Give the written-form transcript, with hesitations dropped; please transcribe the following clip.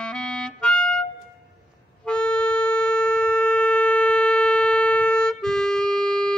(no speech)